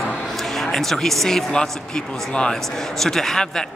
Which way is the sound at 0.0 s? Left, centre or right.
Centre.